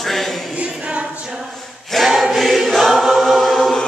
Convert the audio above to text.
Train, heavy load.